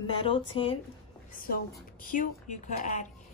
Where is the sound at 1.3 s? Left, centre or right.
Left.